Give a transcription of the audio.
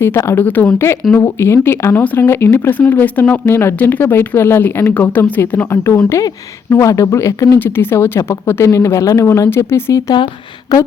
సీత అడుగుతూ ఉంటే, నువ్వు ఏంటి అనవసరంగా ఇన్ని ప్రశ్నలు వేస్తున్నావు, నేను అర్జెంటుగా బయటకు వెళ్ళాలి అని గౌతమ్ సీతను అంటూ ఉంటే, నువ్వు ఆ డబ్బులు ఎక్కడి నుంచి తీసావో చెప్పకపోతే నిన్ను వెళ్ళనివ్వను అని చెప్పి సీత.